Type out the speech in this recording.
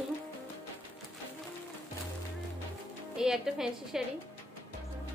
এই একটা ফ্যান্সি শাড়ি।